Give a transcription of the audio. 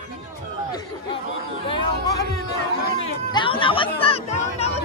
They don't want it. They don't want it. They don't know what's up. They don't know what's